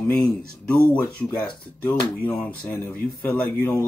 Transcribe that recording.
Means do what you got to do. You know what I'm saying? If you feel like you don't